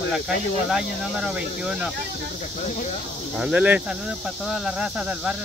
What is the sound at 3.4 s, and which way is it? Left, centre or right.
Speech, centre.